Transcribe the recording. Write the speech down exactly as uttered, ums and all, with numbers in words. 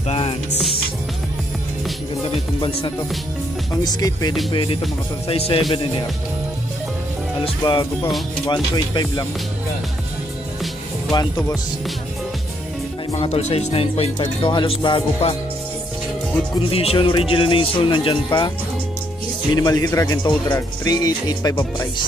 Vans. Ang ganda nitong Vans na to. Pang skate, pwede pwede ito mga tol. Size seven and a half. Halos bago pa oh. one two eight five lang. one two boss. Ay mga tol, size nine point five to. Halos bago pa. Good condition, original na yung sole nandyan pa. Minimal heel drag and toe drag. three eight eight five ang price.